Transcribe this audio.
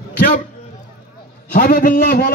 Kim? Habibulloh.